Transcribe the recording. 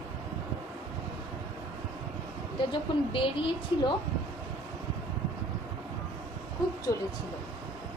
এটা যখন বেরিয়েছিল খুব চলেছিল।